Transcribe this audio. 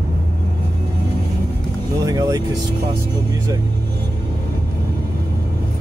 Another thing I like is classical music.